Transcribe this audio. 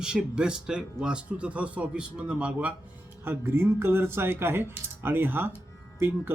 अतिशय बेस्ट आहे. वास्तू तथास्तु ऑफिसमधनं मागवा. हा ग्रीन कलरचा एक आहे आणि हा पिंक.